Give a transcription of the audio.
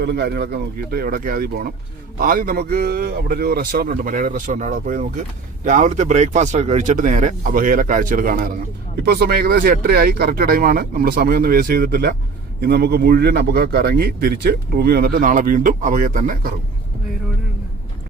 കാര്യങ്ങളൊക്കെ നോക്കിയിട്ട് എവിടെയൊക്കെ ആദ്യം പോകണം. ആദ്യം നമുക്ക് അവിടെ ഒരു റെസ്റ്റോറൻറ്റ് ഉണ്ട്, മലയാളി റെസ്റ്റോറൻറ്റ്. അവിടെ പോയി നമുക്ക് രാവിലത്തെ ബ്രേക്ക്ഫാസ്റ്റ് ഒക്കെ കഴിച്ചിട്ട് നേരെ അബഹയിലെ കാഴ്ചകൾ കാണാൻ ഇറങ്ങാം. ഇപ്പോൾ സമയം ഏകദേശം 8:30 കറക്റ്റ് ടൈമാണ്. നമ്മൾ സമയമൊന്നും വേസ്റ്റ് ചെയ്തിട്ടില്ല. ഇന്ന് നമുക്ക് മുഴുവൻ അബഹ കറങ്ങി തിരിച്ച് റൂമിൽ വന്നിട്ട് നാളെ വീണ്ടും അബഹയെ തന്നെ കറങ്ങും.